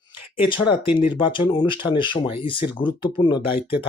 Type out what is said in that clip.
এছাড়া তিনি নির্বাচন অনুষ্ঠানের সময় ইসির গুরুত্বপূর্ণ দায়িত্বে।